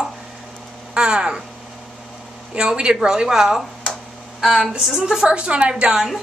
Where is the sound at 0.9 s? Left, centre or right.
Right.